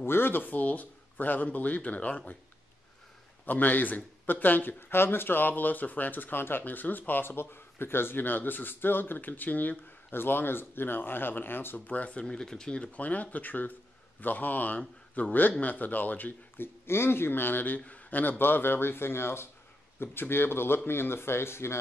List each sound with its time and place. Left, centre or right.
0.0 s speech: left
3.4 s speech: left
10.1 s speech: left
11.9 s speech: left
14.8 s speech: left
15.6 s speech: left